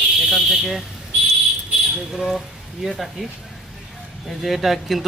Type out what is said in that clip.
এখান থেকে যেগুলো ইয়েটা কি, এই যে এটা কিন্তু।